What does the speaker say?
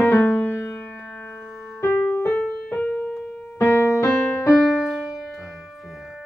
3, 4.